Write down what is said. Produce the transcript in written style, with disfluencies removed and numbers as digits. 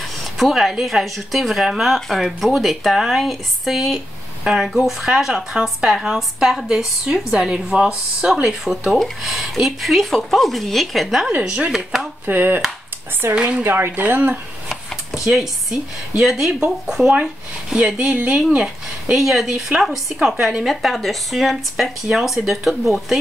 Pour aller rajouter vraiment un beau détail, c'est un gaufrage en transparence par-dessus. Vous allez le voir sur les photos. Et puis, il ne faut pas oublier que dans le jeu d'étampes Serene Garden qu'il y a ici, il y a des beaux coins, il y a des lignes et il y a des fleurs aussi qu'on peut aller mettre par-dessus, un petit papillon, c'est de toute beauté.